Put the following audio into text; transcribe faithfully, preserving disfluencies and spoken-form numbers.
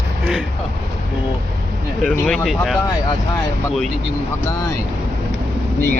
ดูเนี่ย เออไม่ จริงๆมันพับได้อ่าใช่มัน อุ้ย จริงๆมันพับได้ นี่ไง